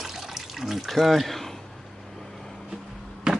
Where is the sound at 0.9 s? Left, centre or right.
Centre.